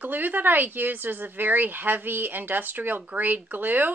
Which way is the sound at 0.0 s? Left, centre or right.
Right.